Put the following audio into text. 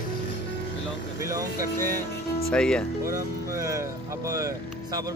Belong करते हैं। सही है। और हम अब साबर।